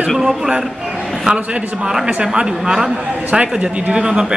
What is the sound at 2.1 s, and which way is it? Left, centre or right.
Speech, right.